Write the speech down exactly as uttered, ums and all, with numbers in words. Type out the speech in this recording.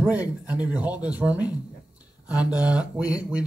Rigged, and if you hold this for me, and uh, we we.